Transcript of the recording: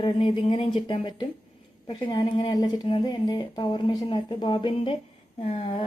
ഇതിങ്ങനെയും ചുറ്റാൻ പറ്റും. പക്ഷെ ഞാനിങ്ങനെയല്ല ചുറ്റുന്നത്. എന്റെ പവർ മെഷീനകത്ത് ബോബിന്റെ.